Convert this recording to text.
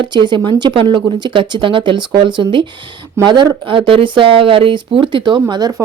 చేసే మంచి పనుల గురించి ఖచ్చితంగా తెలుసుకోవాల్సి ఉంది. మదర్ తెరిసా గారి స్ఫూర్తితో మదర్.